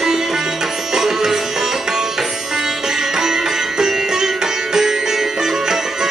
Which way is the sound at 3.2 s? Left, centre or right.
Centre.